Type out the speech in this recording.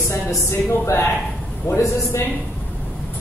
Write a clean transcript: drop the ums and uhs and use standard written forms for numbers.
Send a signal back. What is this thing?